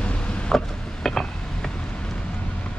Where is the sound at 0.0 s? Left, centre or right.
Left.